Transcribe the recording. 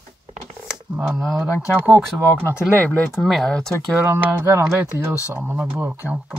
Men den kanske också vaknar till liv lite mer. Jag tycker den är redan lite ljusare, men det beror kanske på.